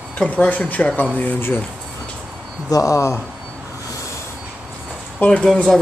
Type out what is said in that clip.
Compression check on the engine. What I've done is I've